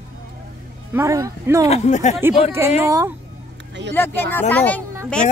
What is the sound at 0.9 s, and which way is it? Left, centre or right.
Speech, centre.